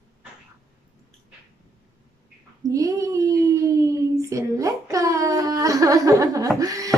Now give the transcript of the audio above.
Yay! Si Leka!